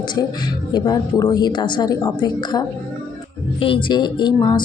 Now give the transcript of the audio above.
এবার পুরোহিত আসার অপেক্ষা। এই যে এই মা।